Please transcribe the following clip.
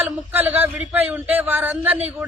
ముక్కలుగా విడిపోయి ఉంటే వారందరినీ కూడా.